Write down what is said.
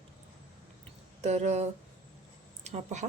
तर हा पहा.